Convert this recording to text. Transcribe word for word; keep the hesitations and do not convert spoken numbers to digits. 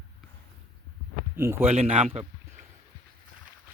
งูควายเล่นน้ำครับ